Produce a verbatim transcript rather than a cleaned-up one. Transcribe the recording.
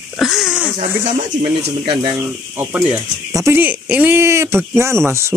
Hampir sama aja manajemen kandang open ya. Tapi ini ini nganu, Mas.